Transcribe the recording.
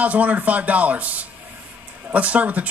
$105. Let's start with the